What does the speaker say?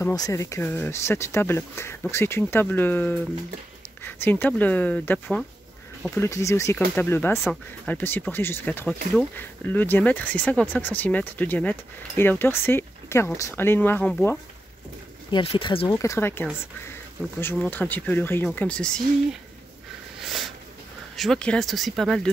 Commencer avec cette table. Donc c'est une table d'appoint. On peut l'utiliser aussi comme table basse. Elle peut supporter jusqu'à 3 kg. Le diamètre, c'est 55 cm de diamètre et la hauteur, c'est 40. Elle est noire en bois et elle fait 13,95 €. Donc je vous montre un petit peu le rayon comme ceci. Je vois qu'il reste aussi pas mal de